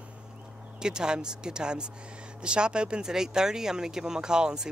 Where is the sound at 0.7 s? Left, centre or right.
Centre.